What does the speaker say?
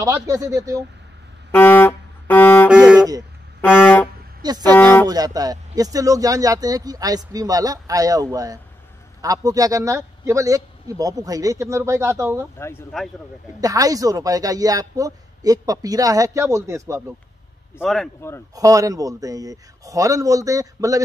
आवाज कैसे देते हो? ये देखिए, इससे काम हो जाता है। इससे लोग जान जाते हैं कि आइसक्रीम वाला आया हुआ है। आपको क्या करना है, केवल एक ये भोंपू खरीदे, कितने रुपए का आता होगा? 250 रुपए का। 250 रुपए का ये आपको एक पपीरा है, क्या बोलते हैं इसको आप लोग? हॉर्न। हॉर्न बोलते हैं, ये हॉर्न बोलते हैं। मतलब।